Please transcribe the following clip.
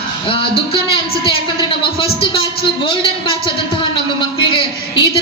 ದುಃಖನೇ ಅನ್ಸುತ್ತೆ. ಯಾಕಂದ್ರೆ ನಮ್ಮ first batch, golden batch ಆದಂತಹ ನಮ್ಮ ಮಕ್ಕಳಿಗೆ ಈ ತರ.